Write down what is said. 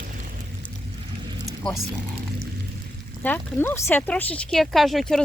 Ось він. Так, ну все, трошечки, як кажуть,